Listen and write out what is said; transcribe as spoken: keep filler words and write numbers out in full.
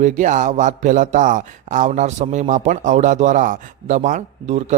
વેગે આ વાત ફેલાતા આવનાર સમયમાં પણ ઔડા દ્વારા દબાણ દૂર.